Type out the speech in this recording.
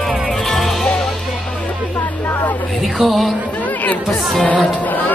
I ricordi del passato.